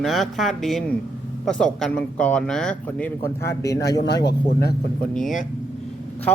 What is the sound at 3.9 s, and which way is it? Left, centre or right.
Speech, left.